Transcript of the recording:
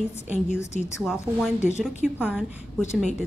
And use the 2 off of 1 digital coupon, which will make the